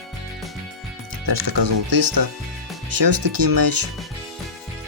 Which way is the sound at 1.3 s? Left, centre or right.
Right.